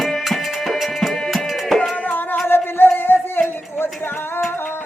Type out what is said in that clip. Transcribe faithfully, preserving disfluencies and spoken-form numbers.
అనాథ పిల్లలు వేసి వెళ్ళిపోతిరా.